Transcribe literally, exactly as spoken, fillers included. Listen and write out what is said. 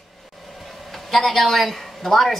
Got that going. The water's